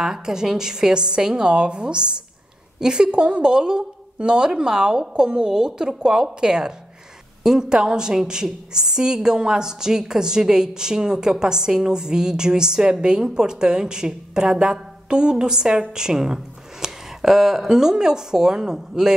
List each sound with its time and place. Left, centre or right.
0.0 s a woman's voice: centre